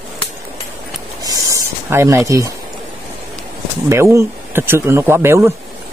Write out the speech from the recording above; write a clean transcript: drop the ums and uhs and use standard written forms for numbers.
Hai em này thì béo, thật sự là nó quá béo luôn.